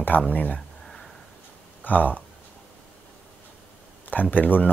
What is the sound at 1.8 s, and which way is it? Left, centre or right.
Speech, left.